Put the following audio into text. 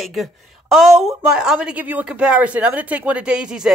Oh my, I'm going to give you a comparison. I'm going to take one of Daisy's eggs.